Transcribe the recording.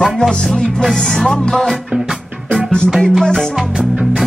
From your sleepless slumber, sleepless slumber.